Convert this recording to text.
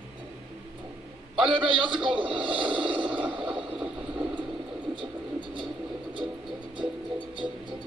Halep'e yazık olur.